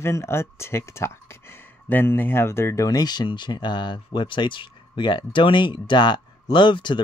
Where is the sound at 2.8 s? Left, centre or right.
Left.